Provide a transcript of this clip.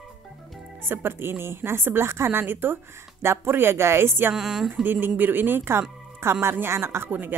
Seperti ini. Nah, sebelah kanan itu dapur ya guys. Yang dinding biru ini kamarnya anak aku nih guys.